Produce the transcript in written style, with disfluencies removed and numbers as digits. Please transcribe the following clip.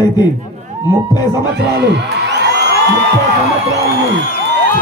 30 సంవత్సరాలు 30 సంవత్సరాలని.